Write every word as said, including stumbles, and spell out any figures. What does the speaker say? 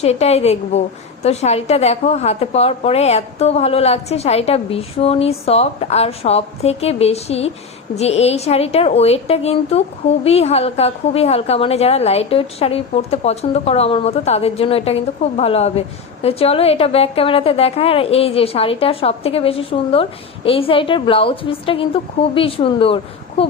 সেটাই দেখবো। তো শাড়িটা দেখো, হাতে পাওয়ার পরে এত ভালো লাগছে। শাড়িটা ভীষণই সফট, আর সব থেকে বেশি যে এই শাড়িটার ওয়েটটা কিন্তু খুবই হালকা, খুবই হালকা। মানে যারা লাইট ওয়েট শাড়ি পরতে পছন্দ করো আমার মতো, তাদের জন্য এটা কিন্তু খুব ভালো হবে। তো চলো এটা ব্যাক ক্যামেরাতে দেখায়। আর এই যে শাড়িটা সব থেকে বেশি সুন্দর, এই শাড়িটার ব্লাউজ পিসটা কিন্তু খুবই সুন্দর, খুব।